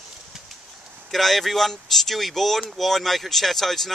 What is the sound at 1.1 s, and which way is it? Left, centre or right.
Speech, centre.